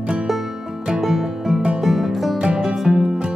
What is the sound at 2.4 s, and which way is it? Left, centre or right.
Music, right.